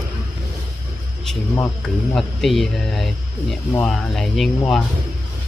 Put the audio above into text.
Chỉ mua cứ mua tì là nhẹ mua là nhưng mua.